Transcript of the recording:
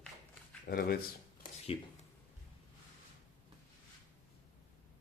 Гравець схід.